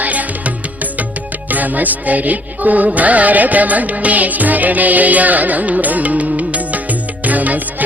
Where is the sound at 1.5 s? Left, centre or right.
Right.